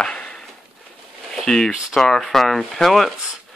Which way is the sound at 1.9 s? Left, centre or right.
Centre.